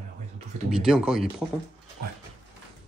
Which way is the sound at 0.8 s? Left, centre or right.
Centre.